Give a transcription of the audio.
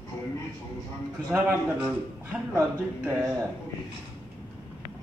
그 사람들은 활을 얹을 때.